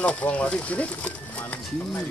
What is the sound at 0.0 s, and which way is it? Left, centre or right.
Speech, left.